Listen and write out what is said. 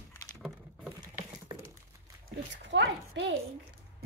It's quite big.